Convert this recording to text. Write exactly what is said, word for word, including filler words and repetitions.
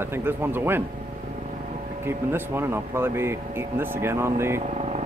I think this one's a win. I'll be keeping this one, and I'll probably be eating this again on the